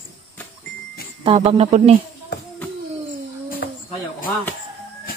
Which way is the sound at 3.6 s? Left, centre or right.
Left.